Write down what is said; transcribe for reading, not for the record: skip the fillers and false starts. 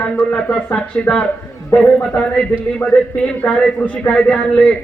आंदोलनाचा साक्षीदार. बहुमताने दिल्लीमध्ये 3 काळे कृषी कायदे आणले.